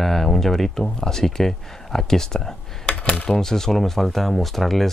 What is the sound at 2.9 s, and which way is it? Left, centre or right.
Coin, left.